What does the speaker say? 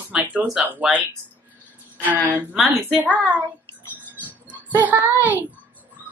My toes are white. And Mali, say hi. Say hi.